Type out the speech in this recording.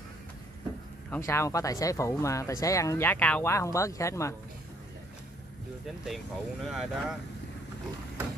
Không sao, có tài xế phụ mà, tài xế ăn giá cao quá không bớt gì hết mà. Chưa tính tiền phụ nữa rồi đó.